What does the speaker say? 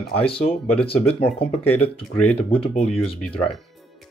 ISO, but it's a bit more complicated to create a bootable USB drive.